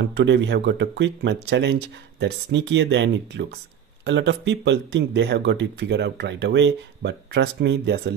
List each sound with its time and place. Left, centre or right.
0.1 s speech: right